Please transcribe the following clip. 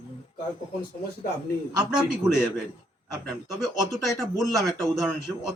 কার কখন সময় সেটা আপনি আপনা আপনি খুলে যাবে আর কি, আপনা আপনি। তবে অতটা এটা বললাম একটা উদাহরণ হিসেবে।